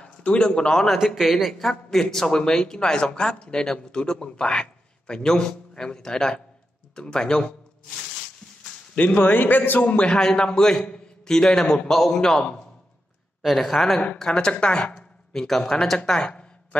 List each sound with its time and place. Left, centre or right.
0.0 s a man's voice: centre
0.8 s speech: centre
1.3 s a man's voice: centre
8.9 s a man's voice: left
9.8 s a man's voice: left
13.4 s speech: centre
14.1 s speech: centre
15.3 s a man's voice: centre